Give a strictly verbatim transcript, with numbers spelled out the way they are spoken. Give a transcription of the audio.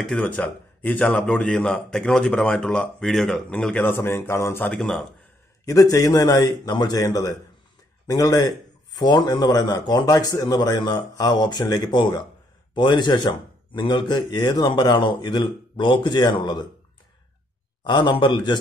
ചെയ്ത് വെച്ചാൽ ഈ ചാനൽ അപ്ലോഡ് ചെയ്യുന്ന ടെക്നോളജി പരമായിട്ടുള്ള വീഡിയോകൾ നിങ്ങൾക്ക് യഥാസമയം കാണുവാൻ സാധിക്കുന്നതാണ്. ഇത് ചെയ്യുന്നതിനായി നമ്മൾ ചെയ്യേണ്ടത് നിങ്ങളുടെ ഫോൺ എന്ന് പറയുന്ന കോൺടാക്ട്സ് എന്ന് പറയുന്ന ആ ഓപ്ഷനിലേക്ക് പോവുക. പോയതിനു ശേഷം നിങ്ങൾക്ക് ഏത് നമ്പറാണോ ഇതിൽ ബ്ലോക്ക് ചെയ്യാനുള്ളത് ആ നമ്പറിൽ ജസ്റ്റ്